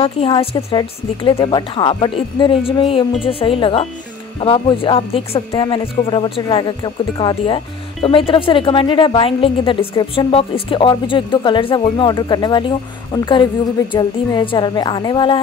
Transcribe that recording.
कि हाँ इसके थ्रेड्स निकले थे, बट इतने रेंज में ये मुझे सही लगा। अब आप देख सकते हैं मैंने इसको फटाफट से ट्राई करके आपको दिखा दिया है। तो मेरी तरफ से रिकमेंडेड है, buying link in the description box. इसके और भी जो एक दो कलर्स हैं वो भी मैं ऑर्डर करने वाली हूँ, उनका रिव्यू भी जल्दी मेरे चैनल में आने वाला है।